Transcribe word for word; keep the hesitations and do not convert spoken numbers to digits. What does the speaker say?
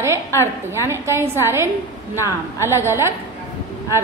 अर्थ, यानी कई सारे नाम, अलग अलग।